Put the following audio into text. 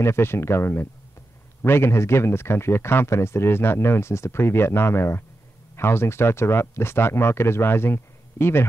Inefficient government. Reagan has given this country a confidence that it has not known since the pre-Vietnam era. Housing starts are up, the stock market is rising, even